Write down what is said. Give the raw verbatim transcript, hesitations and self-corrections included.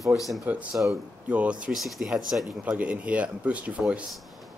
Voice input, so your three sixty headset, you can plug it in here and boost your voice.